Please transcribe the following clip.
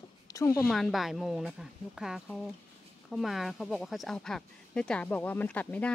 ช่วงประมาณบ่ายโมงนะคะ ลูกค้าเขามาเขาบอกว่าเขาจะเอาผักแม่จ๋าบอกว่ามันตัดไม่ได้